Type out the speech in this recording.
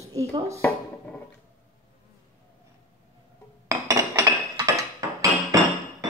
Higos.